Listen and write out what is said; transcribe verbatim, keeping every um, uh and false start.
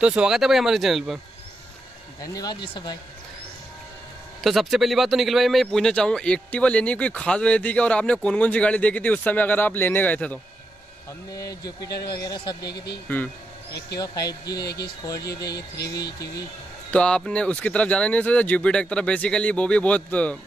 तो स्वागत है भाई हमारे चैनल पर। धन्यवाद ऋषभ भाई। तो सबसे पहली बात तो निखिल भाई मैं ये पूछना चाहूँ, एक्टिवा लेने की कोई खास वजह थी क्या, और आपने कौन कौन सी गाड़ी देखी थी उस समय अगर आप लेने गए थे तो? हमने जुपिटर वगैरह सब देखी थी, Activa five G देखी, फोर जी देखी, three B T V. तो आपने उसकी तरफ जाना नहीं सोचा जुपिटर की तरफ? बेसिकली वो भी बहुत।